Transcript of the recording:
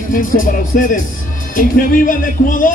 Inmenso para ustedes. Y que viva el Ecuador.